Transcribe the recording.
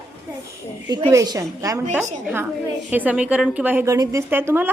Equation. काय म्हणतात? हां, हे समीकरण किंवा हे गणित दिसतंय तुम्हाला.